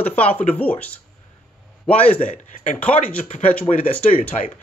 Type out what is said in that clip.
To file for divorce. Why is that? And Cardi just perpetuated that stereotype.